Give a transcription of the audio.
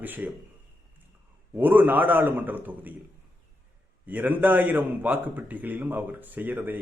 விஷயம், ஒரு நாடாளுமன்ற தொகுதியில் 2000 வாக்குப்பெட்டிகளிலும் அவர் செய்யறதை.